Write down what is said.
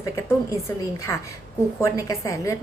ไปกระตุ้นอินซูลินค่ะกลูโคสในกระแสเลือด